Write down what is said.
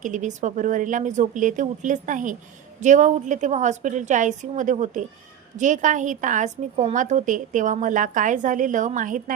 केली. 20 फेब्रुवारीला मी झोपले ते उठलेच नाही. जेव्हा उठले तेव्हा हॉस्पिटलच्या ICUमध्ये होते. जे काही तास मी कोमात होते तेव्हा मला काय झालेलं माहीत नाही.